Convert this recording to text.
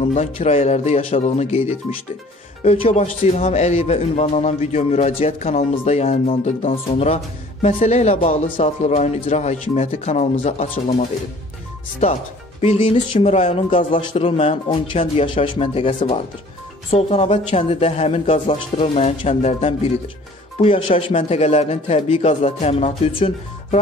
Kirayələrdə yaşadığını qeyd etmişdi. Ölkə başçısı İlham Əliyevə ünvanlanan video müraciət kanalımızda yayımlandıqdan sonra məsələ ilə bağlı Saatlı rayon İcra Hakimiyyəti kanalımıza açıqlama verib. Stat: Bildiyiniz kimi rayonun qazlaşdırılmayan 10 kənd yaşayış məntəqəsi vardır. Soltanabad kəndi də həmin qazlaşdırılmayan kəndlərdən biridir. Bu yaşayış məntəqələrinin təbii qazla təminatı üçün